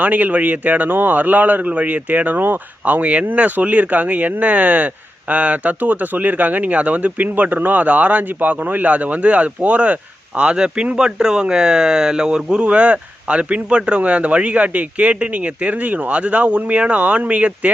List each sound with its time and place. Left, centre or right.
0.0 s speech: right